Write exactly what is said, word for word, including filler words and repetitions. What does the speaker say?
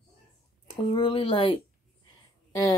It's really light. And